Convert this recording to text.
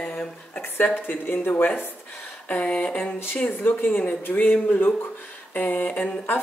accepted in the West. And she is looking in a dream look, and